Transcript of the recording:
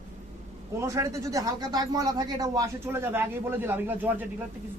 কোনো শাড়িতে যদি হালকা দাগ ময়লা থাকে এটা ওয়াশে চলে যাবে, আগেই বলে দিলাম। এগুলো জর্জেট, এগুলোতে কিছু।